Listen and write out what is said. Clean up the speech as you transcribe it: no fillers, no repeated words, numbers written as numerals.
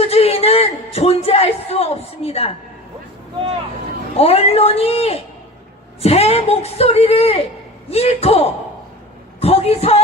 민주주의는 존재할 수 없습니다. 언론이 제 목소리를 잃고 거기서.